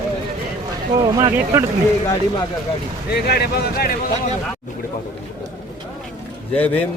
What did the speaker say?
हो, मागे एक थोडं तुम्ही. गाडी मागा, गाडी. जय भीम.